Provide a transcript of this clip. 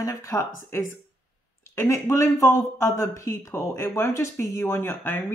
Ten of Cups is, and it will involve other people. It won't just be you on your own.